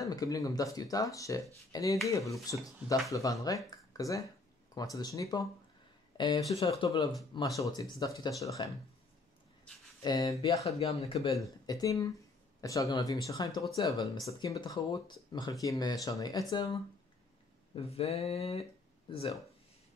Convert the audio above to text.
מקבלים גם דף טיוטה שאין לידי, אבל הוא פשוט דף לבן ריק, כזה, כמו הצד השני פה, שאפשר לכתוב עליו מה שרוצים, זה דף טיוטה שלכם. ביחד גם נקבל עטים, אפשר גם להביא משלך אם אתה רוצה, אבל מספקים בתחרות, מחלקים שעוני עצר, וזהו.